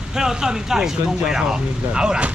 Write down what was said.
彼个对面盖是讲话啦吼，好来。